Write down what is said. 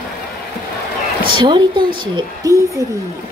勝利投手ビーズリー。